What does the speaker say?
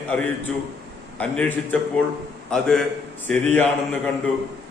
അറിയിച്ചു. അന്വേഷിച്ചപ്പോൾ അത് ശരിയാണെന്ന് കണ്ടു.